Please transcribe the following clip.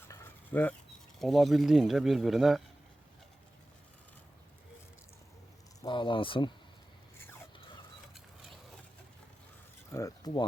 Ve olabildiğince birbirine bağlansın. Evet, bu